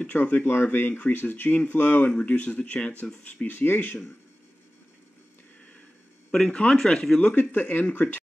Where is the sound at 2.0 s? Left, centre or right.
Left.